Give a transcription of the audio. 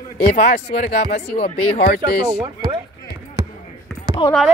If I swear to God, if I see you a big heart this. Oh no,